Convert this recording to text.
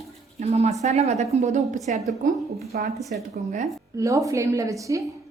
நம்ம மசாலா வதக்கும் போது உப்பு சேர்த்துருக்கோம், உப்பு பார்த்து சேர்த்துக்கோங்க. லோ ஃப்ளேமில் வச்சு.